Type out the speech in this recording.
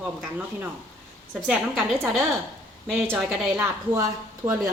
ร้อมกันเนาะพี่น้องแซ่บๆน้ำกันเด้อจ้าเด้อแม่จอยก็ได้ลาบทั่วเหลือง